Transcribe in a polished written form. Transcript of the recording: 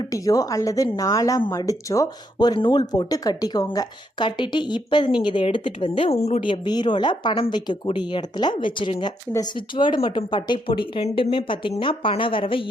சுருட்டியோ அல்லது நாலாக மடிச்சோ ஒரு நூல் போட்டு கட்டிக்கோங்க. கட்டிட்டு இப்போ நீங்கள் இதை எடுத்துகிட்டு வந்து உங்களுடைய பீரோவில் பணம் வைக்கக்கூடிய இடத்துல வச்சுருங்க. இந்த சுவிட்ச் வேர்டு மற்றும் பட்டைப்பொடி ரெண்டுமே பார்த்திங்கன்னா பண வரவை